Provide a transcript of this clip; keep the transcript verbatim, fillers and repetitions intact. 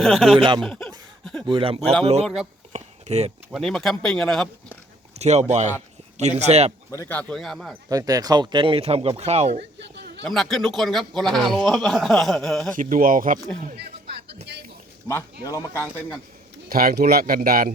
บุรีรัมย์บุรีรัมย์ บุรีรัมย์ ออฟโรด รถครับ เพจ วันนี้มา camping กันนะครับ เที่ยวบ่อย กินแซ่บ บรรยากาศสวยงามมาก ตั้งแต่เข้าแก๊งนี้ทำกับข้าว น้ำหนักขึ้นทุกคนครับ คนละห้าโลครับ คิดดูเอาครับ มา เดี๋ยวเรามากางเต็นท์กัน ทางธุรกันดาร